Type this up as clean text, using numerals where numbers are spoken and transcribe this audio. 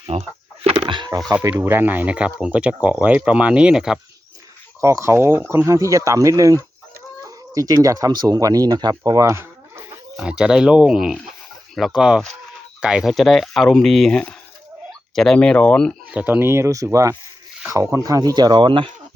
เนาะ อ่ะเราเข้าไปดูด้านในนะครับ ผมก็จะเกาะไว้ประมาณนี้นะครับ ข้อเขาค่อนข้างที่จะต่ำนิดนึง จริงๆ อยากทำสูงกว่านี้นะครับ เพราะว่า อาจจะได้โล่ง แล้วก็ไก่เขาจะได้อารมณ์ดีฮะ จะได้ไม่ร้อน แต่ตอนนี้รู้สึกว่าเขาค่อนข้างที่จะร้อนนะ